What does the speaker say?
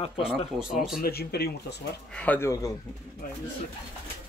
Kanat postamız. Altında cimperi yumurtası var. Hadi bakalım. Hayırlısı.